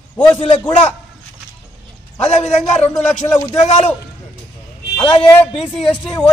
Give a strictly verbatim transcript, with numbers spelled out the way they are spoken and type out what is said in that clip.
ఓసీలకు కూడా అదేవిధంగా రెండు లక్షల ఉద్యోగాలు, అలాగే బీసీ ఎస్టీ.